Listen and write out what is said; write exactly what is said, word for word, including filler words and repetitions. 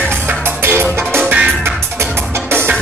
(no speech)